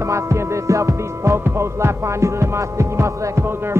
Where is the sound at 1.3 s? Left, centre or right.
Right.